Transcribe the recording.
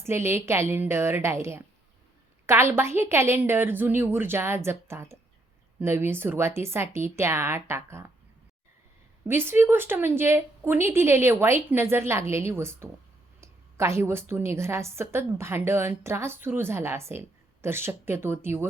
असलेले कॅलेंडर, डायऱ्या. कालबाह्य कॅलेंडर जुनी ऊर्जा जपतात. नवीन सुरुवातीसाठी त्या टाका. 20वी गोष्ट म्हणजे कुणी दिलेले वाईट नजर लागलेली वस्तू. काही वस्तूंनी घरात सतत भांडण, त्रास सुरू झाला असेल तर शक्यतो ती.